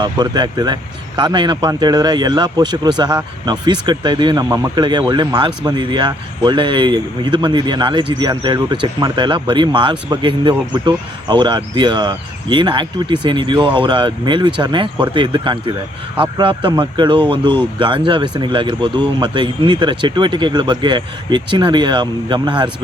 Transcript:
ಕೊರತೆ ಆಗ್ತಿದೆ. ಕಾರಣ ಏನಪ್ಪ ಅಂತ ಹೇಳಿದ್ರೆ, ಎಲ್ಲ ಪೋಷಕರು ಸಹ ನಾವು ಫೀಸ್ ಕಟ್ತಾ ಇದ್ದೀವಿ, ನಮ್ಮ ಮಕ್ಕಳಿಗೆ ಒಳ್ಳೆ ಮಾರ್ಕ್ಸ್ ಬಂದಿದೆಯಾ, ಒಳ್ಳೆ ಇದು ಬಂದಿದೆಯಾ, ನಾಲೆಜ್ ಇದೆಯಾ ಅಂತ ಹೇಳ್ಬಿಟ್ಟು ಚೆಕ್ ಮಾಡ್ತಾ ಇಲ್ಲ. ಬರೀ ಮಾರ್ಕ್ಸ್ ಬಗ್ಗೆ ಹಿಂದೆ ಹೋಗ್ಬಿಟ್ಟು ಅವರ ಏನು ಆ್ಯಕ್ಟಿವಿಟೀಸ್ ಏನಿದೆಯೋ ಅವರ ಮೇಲ್ವಿಚಾರಣೆ ಕೊರತೆ ಎದ್ದು ಕಾಣ್ತಿದೆ. ಅಪ್ರಾಪ್ತ ಮಕ್ಕಳು ಒಂದು ಗಾಂಜಾ ವ್ಯಸನಿಗಳಾಗಿರ್ಬೋದು ಮತ್ತು ಇನ್ನಿತರ ಚಟುವಟಿಕೆಗಳ ಬಗ್ಗೆ ಹೆಚ್ಚಿನ ಗಮನ.